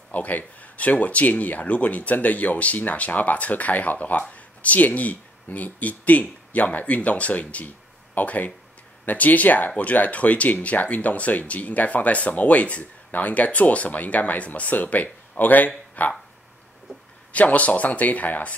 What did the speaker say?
OK，所以我建议啊，如果你真的有心啊，想要把车开好的话，建议你一定要买运动摄影机。OK，那接下来我就来推荐一下运动摄影机应该放在什么位置，然后应该做什么，应该买什么设备。OK，好，像我手上这一台啊，是。